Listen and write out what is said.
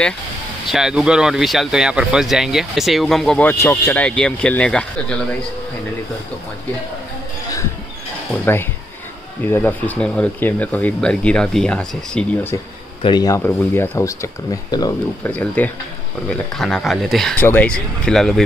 शायद उगम और विशाल तो यहाँ पर फंस जाएंगे। ऐसे ही उगम को बहुत शौक चढ़ा है गेम खेलने का। तो चलो गाइस फाइनली घर तो पहुँच गए। और भाई ये ज़्यादा फिसलन हो रखी है, मैं तो एक बार गिरा भी यहाँ से सीढ़ियों से, घड़ी यहाँ पर भूल गया था उस चक्कर में। चलो अभी ऊपर चलते हैं और पहले खाना खा लेते हैं। सो गाइस फिलहाल अभी।